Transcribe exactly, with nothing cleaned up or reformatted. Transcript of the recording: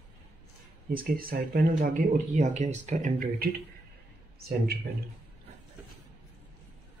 इसके side panel आ गए और ये आ गया इसका embroidered centre panel.